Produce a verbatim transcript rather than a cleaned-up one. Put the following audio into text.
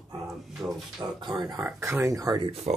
Um, those uh, kind-hearted folks.